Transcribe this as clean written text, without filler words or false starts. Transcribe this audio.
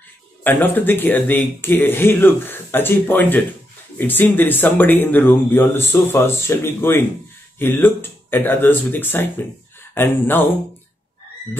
And after hey, look, Ajay pointed. It seemed there is somebody in the room beyond the sofas. Shall we go in? He looked at others with excitement. And now